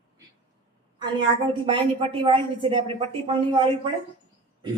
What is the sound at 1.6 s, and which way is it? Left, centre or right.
A woman's voice, centre.